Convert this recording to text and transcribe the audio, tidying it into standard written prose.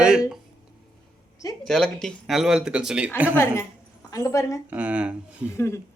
செல்லக்குட்டி நல்வாழ்த்துக்கள் சொல்லி. அங்க பாருங்க, அங்க பாருங்க. ஆ.